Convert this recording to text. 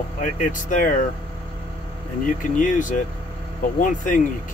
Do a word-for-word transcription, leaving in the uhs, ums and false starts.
It's there and you can use it, but one thing you